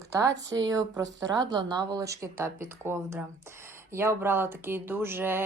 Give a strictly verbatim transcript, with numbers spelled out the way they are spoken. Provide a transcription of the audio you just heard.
Комплектацією простирадла, наволочки та підковдра. Я обрала такий дуже